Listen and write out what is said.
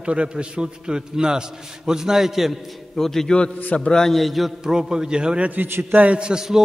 Которая присутствует в нас. Вот знаете, вот идет собрание, идет проповеди, говорят, ведь читается Слово.